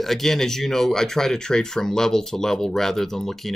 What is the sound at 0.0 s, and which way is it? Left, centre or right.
Speech, centre.